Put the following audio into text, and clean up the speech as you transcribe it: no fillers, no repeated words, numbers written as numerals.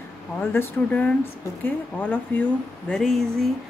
All the students, okay, all of you, very easy.